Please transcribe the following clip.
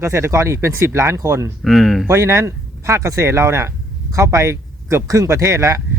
เกษตรกรอีกเป็น 10 ล้านคน เพราะฉะนั้นภาคเกษตรเราเนี่ยเข้าไปเกือบครึ่งประเทศแล้ว